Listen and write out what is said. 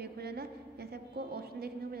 Back हो जाना। यहाँ से आपको ऑप्शन देखने को।